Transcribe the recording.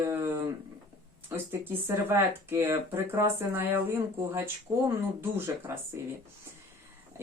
Ось такі серветки, прикраси на ялинку гачком, ну дуже красиві.